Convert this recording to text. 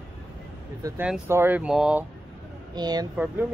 It's a 10-story mall, and for Blooming.